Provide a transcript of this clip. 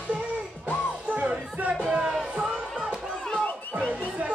30 seconds. 30 seconds.